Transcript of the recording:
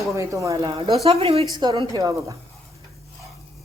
मी तुम्हाला, डोसा प्रीमिक्स करून ठेवा बघा.